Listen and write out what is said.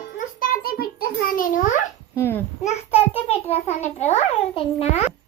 Next అయితే పెట్టేసాను నేను. నెక్స్ట్ అయితే పెట్టేసాను ఇప్పుడు తిన్నా.